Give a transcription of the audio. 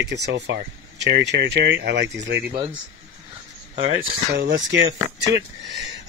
It so far. Cherry, cherry, cherry. I like these ladybugs. Alright, so let's get to it.